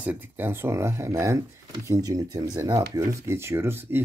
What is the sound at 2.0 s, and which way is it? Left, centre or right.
Speech, right.